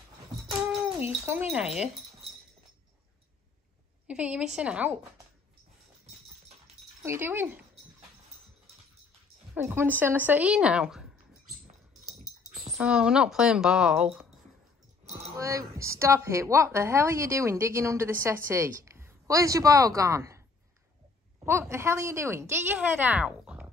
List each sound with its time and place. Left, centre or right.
1.2 s speech: centre
4.1 s speech: centre
7.0 s a woman's voice: centre
9.5 s speech: centre
12.7 s speech: centre
15.3 s a woman's voice: centre
21.5 s a woman's voice: centre